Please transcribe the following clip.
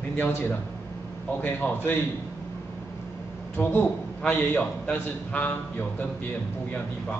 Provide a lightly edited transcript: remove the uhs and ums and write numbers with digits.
您了解了，OK 哈，所以图库它也有，但是它有跟别人不一样的地方。